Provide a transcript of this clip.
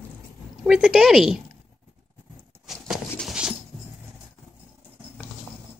Where's the daddy?